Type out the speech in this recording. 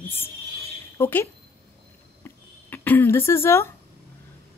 Okay, this is a